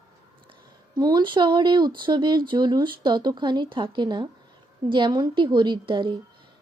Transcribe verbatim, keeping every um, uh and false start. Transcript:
মূল শহরে উৎসবের জুলুস ততখানি থাকে না যেমনটি হরিদ্বারে।